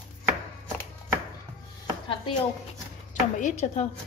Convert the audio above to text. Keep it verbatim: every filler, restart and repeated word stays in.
Hạt tiêu cho một ít cho thơm.